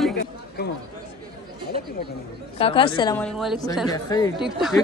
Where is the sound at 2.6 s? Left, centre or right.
Centre.